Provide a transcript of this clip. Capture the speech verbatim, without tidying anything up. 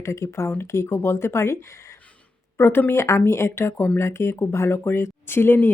এটাকে পাউন্ড কেকও বলতে পারি। প্রথমে আমি একটা কমলাকে খুব ভালো করে ছিলে নিয়ে।